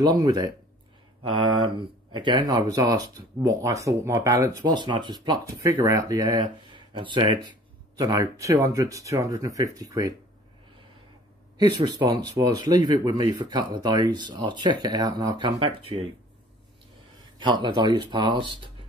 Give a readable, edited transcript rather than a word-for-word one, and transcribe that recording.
Along with it. Again, I was asked what I thought my balance was, and I just plucked a figure out the air and said, don't know, 200 to 250 quid. His response was, leave it with me for a couple of days, I'll check it out and I'll come back to you. Couple of days passed.